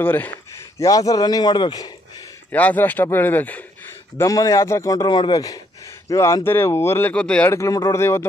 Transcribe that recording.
ಯಾವ ಥರ ರನ್ನಿಂಗ್ ಮಾಡ್ಬೇಕು, ಯಾವ ಥರ ಸ್ಟೆಪ್ ಎಳಿಬೇಕು, ದಮ್ಮನ್ನು ಯಾವ ಥರ ಕಂಟ್ರೋಲ್ ಮಾಡ್ಬೇಕು. ನೀವು ಅಂತೀರಿ ಊರ್ಲಿಕ್ಕೆ 2 ಕಿಲೋಮೀಟ್ರ್ ಹೊಡೆದು ಇವತ್ತು.